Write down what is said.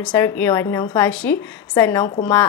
Sarƙewar numfashi, sannan kuma.